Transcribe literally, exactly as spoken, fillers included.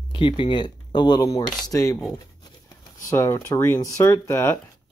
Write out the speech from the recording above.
keeping it a little more stable. So to reinsert that,